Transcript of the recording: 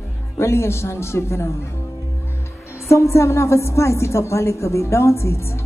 Relationship, you know. Sometimes I have to spice it up a little bit, don't it?